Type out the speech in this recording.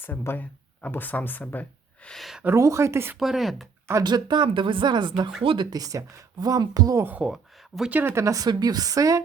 Себе або сам себе. Рухайтесь вперед, адже там, де ви зараз знаходитеся, вам плохо. Ви тягнете на собі все.